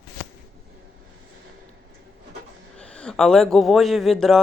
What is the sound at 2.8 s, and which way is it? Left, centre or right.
A man's voice, centre.